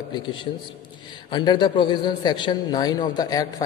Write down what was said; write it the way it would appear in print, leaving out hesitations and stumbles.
Applications. Under the provision section 9 of the Act.